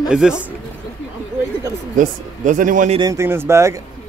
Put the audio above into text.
Is this, does anyone need anything in this bag?